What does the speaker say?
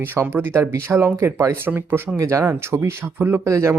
সম্প্রতি তার বিশাল অঙ্কের পারিশ্রমিক প্রসঙ্গে জানান, ছবির সাফল্য পেলে যেমন।